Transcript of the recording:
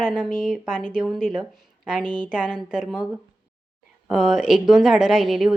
मी पाणी देऊन दिलं आणि त्यानंतर मग एक दोन झाडं राहिलेली होती.